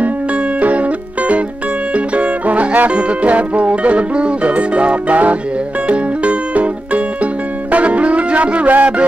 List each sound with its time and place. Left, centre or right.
0.6 s music: right